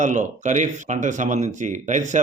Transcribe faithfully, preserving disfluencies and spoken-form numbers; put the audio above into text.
ఖరీఫ్ పంటకు సంబంధించి రైతు.